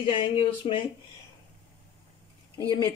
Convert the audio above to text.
जाएंगे उसमें। ये।